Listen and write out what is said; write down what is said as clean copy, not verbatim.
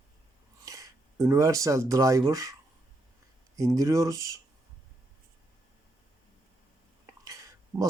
Universal Driver indiriyoruz.